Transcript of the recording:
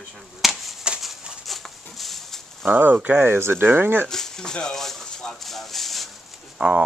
Okay, is it doing it? No, I just slapped that. Oh.